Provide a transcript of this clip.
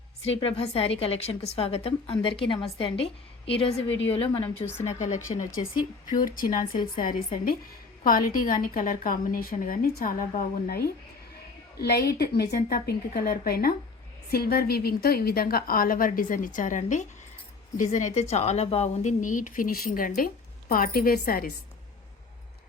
శ్రీప్రభ శారీ కలెక్షన్కు స్వాగతం. అందరికీ నమస్తే అండి. ఈరోజు వీడియోలో మనం చూస్తున్న కలెక్షన్ వచ్చేసి pure chinon silk saris అండి. క్వాలిటీ కానీ కలర్ కాంబినేషన్ కానీ చాలా బాగున్నాయి. Light magenta pink colour పైన సిల్వర్ వీవింగ్తో ఈ విధంగా all over design ఇచ్చారండి. డిజైన్ అయితే చాలా బాగుంది. నీట్ ఫినిషింగ్ అండి. Party wear saris.